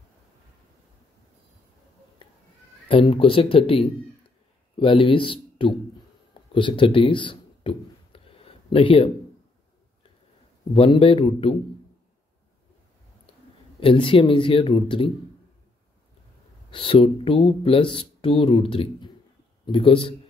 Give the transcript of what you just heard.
And cosec 30 value is 2. Cosec 30 is 2. Now here 1 by root 2, LCM is here root 3. So 2 plus 2 root 3, because